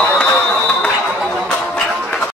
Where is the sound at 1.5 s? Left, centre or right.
Centre.